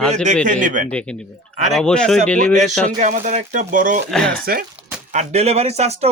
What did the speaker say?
দেখে নেবেন। দেখে নেবেন। আর অবশ্যই ডেলিভারি এর সঙ্গে আমাদের একটা বড় ইয়ে আছে, আর ডেলিভারি চার্জটা।